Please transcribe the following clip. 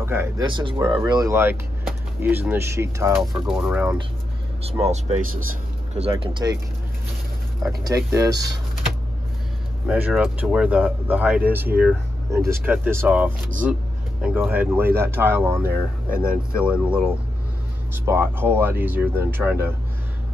Okay, this is where I really like using this sheet tile for going around small spaces, because I can take this, measure up to where the height is here, and just cut this off, and go ahead and lay that tile on there, and then fill in the little spot. Whole lot easier than trying to